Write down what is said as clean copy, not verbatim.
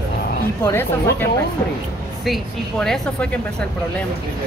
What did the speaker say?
Y por eso fue que empezó. Sí, y por eso fue que empezó el problema.